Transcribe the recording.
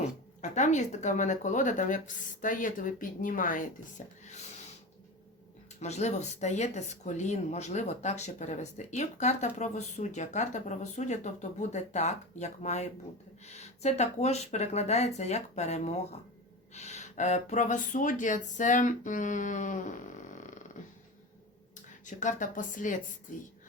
А там є така в мене колода, там як встаєте, ви піднімаєтеся. Можливо, встаєте з колін, можливо, так ще перевести. І карта правосуддя. Карта правосуддя, тобто буде так, як має бути. Це також перекладається як перемога. Правосуддя — це ще карта последствий.